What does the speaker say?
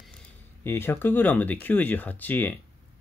100g で98円。